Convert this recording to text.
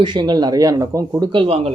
விஷயங்கள் நிறையா நடக்கும். குடுக்கல் வாங்கல்.